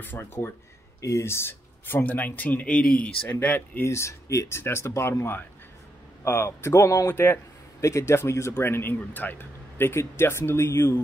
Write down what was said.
Front court is from the 1980s, and that is it. That's the bottom line. To go along with that, they could definitely use a Brandon Ingram type. They could definitely use